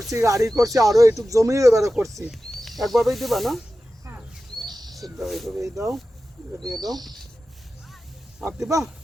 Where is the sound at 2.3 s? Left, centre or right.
Centre.